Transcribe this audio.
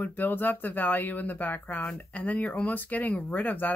Would build up the value in the background, and then you're almost getting rid of that.